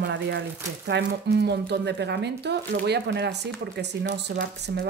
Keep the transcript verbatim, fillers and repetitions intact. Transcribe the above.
La de AliExpress. Trae un montón de pegamento. Lo voy a poner así porque si no se va, se me va.